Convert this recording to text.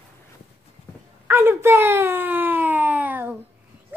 Annabelle!